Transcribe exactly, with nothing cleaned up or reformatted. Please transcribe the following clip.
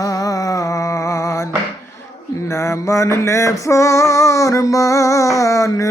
না মানলে ফরমান।